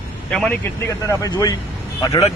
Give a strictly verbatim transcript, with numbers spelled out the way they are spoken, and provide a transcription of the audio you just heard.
એમાંની કેટલીક અત્યારે આપણે જોઈ અઢળક.